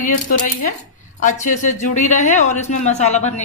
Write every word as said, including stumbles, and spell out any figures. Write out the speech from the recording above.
ये तुरई है अच्छे से जुड़ी रहे और इसमें मसाला भरने।